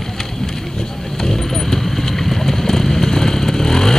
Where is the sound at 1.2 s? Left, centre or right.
Centre.